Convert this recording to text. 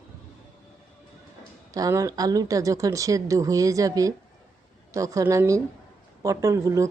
তা আমার আলুটা যখন সেদ্ধ হয়ে যাবে তখন আমি পটলগুলো।